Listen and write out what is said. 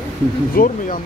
Zor mu?